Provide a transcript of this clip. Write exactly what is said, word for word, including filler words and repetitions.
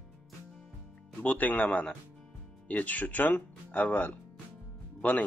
Bu tenglamani yechish uchun avval b ning.